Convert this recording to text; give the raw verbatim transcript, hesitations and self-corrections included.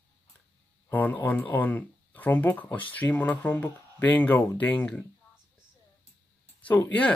On, on, on Chromebook or stream on a Chromebook. Bingo, ding. So yeah.